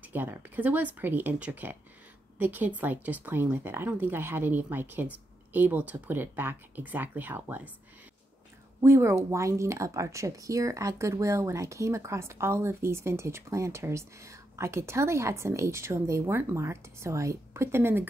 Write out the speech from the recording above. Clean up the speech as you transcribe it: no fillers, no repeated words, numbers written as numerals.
Together because it was pretty intricate. The kids like just playing with it. I don't think I had any of my kids able to put it back exactly how it was. We were winding up our trip here at Goodwill when I came across all of these vintage planters. I could tell they had some age to them. They weren't marked, so I put them in the